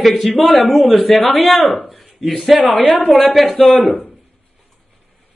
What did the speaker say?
Effectivement, l'amour ne sert à rien. Il sert à rien pour la personne.